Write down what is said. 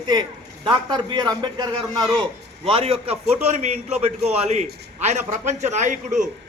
అయితే doctor BR Ambedkar గారు ఉన్నారో వారి యొక్క ఫోటోని మీ ఇంట్లో పెట్టుకోవాలి. ఆయన ప్రపంచ నాయకుడు.